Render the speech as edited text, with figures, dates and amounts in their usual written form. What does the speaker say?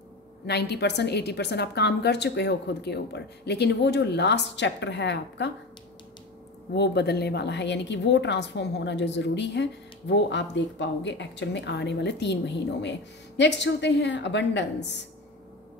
90% 80% आप काम कर चुके हो खुद के ऊपर, लेकिन वो जो लास्ट चैप्टर है आपका वो बदलने वाला है, यानी कि वो ट्रांसफॉर्म होना जो ज़रूरी है वो आप देख पाओगे एक्चुअल में आने वाले 3 महीनों में। नेक्स्ट चलते हैं अबंडेंस।